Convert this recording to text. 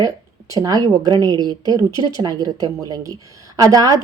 ಚೆನ್ನಾಗಿ ಒಗ್ಗರಣೆ ಹಿಡಿಯುತ್ತೆ, ರುಚಿನೂ ಚೆನ್ನಾಗಿರುತ್ತೆ ಮೂಲಂಗಿ. ಅದಾದ.